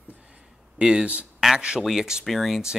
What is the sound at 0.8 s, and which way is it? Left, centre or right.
Speech, right.